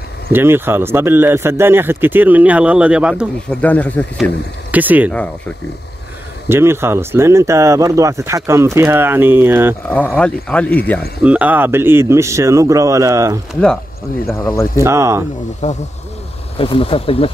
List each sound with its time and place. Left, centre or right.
0.3 s speech: centre
3.6 s speech: centre
4.6 s speech: centre
6.5 s speech: centre
9.8 s speech: centre
11.2 s speech: centre
14.8 s speech: centre
15.6 s speech: left